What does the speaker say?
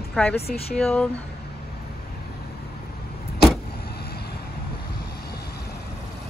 Privacy shield.